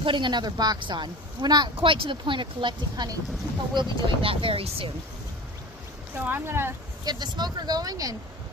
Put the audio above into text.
Putting another box on. We're not quite to the point of collecting honey, but we'll be doing that very soon. So I'm gonna get the smoker going and